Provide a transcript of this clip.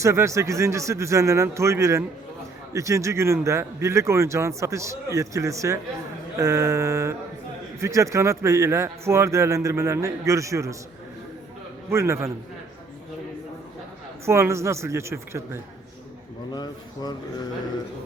Sefer 8.si düzenlenen Toy 1'in ikinci gününde Birlik Oyuncağın satış yetkilisi Fikret Kanat Bey ile fuar değerlendirmelerini görüşüyoruz. Buyurun efendim. Fuarınız nasıl geçiyor Fikret Bey? Valla fuar.